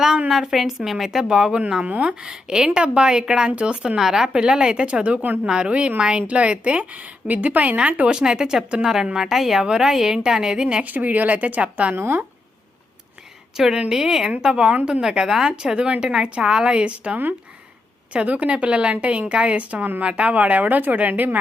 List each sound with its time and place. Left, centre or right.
0.3 s a woman's voice: centre
1.8 s speech: right
2.0 s speech: centre
3.9 s speech: centre; by 5.4 s right
5.5 s a woman's voice: centre
10.8 s speech: right
11.9 s speech: right
13.6 s speech: centre; by 21.3 s right